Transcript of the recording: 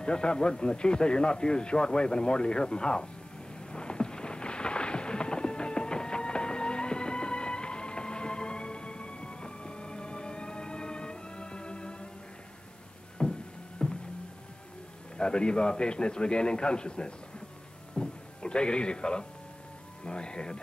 Just had word from the chief says you're not to use the short wave anymore till you hear from House. I believe our patient is regaining consciousness. Well, take it easy, fella. My head.